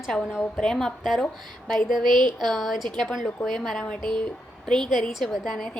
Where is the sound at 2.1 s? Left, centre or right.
Right.